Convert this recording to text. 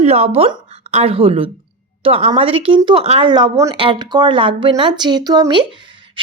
লবণ আর হলুদ। তো আমাদের কিন্তু আর লবণ অ্যাড করা লাগবে না, যেহেতু আমি।